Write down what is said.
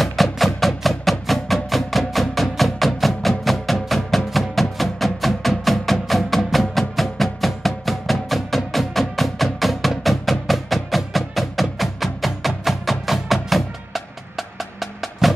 (no speech)